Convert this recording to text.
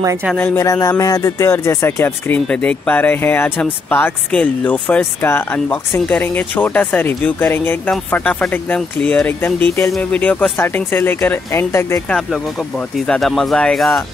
My channel. मेरा नाम है आदित्य और जैसा कि आप स्क्रीन पे देख पा रहे हैं, आज हम स्पार्क्स के लोफर्स का अनबॉक्सिंग करेंगे, छोटा सा रिव्यू करेंगे, एकदम फटाफट, एकदम क्लियर, एकदम डिटेल में। वीडियो को स्टार्टिंग से लेकर एंड तक देखना, आप लोगों को बहुत ही ज़्यादा मज़ा आएगा।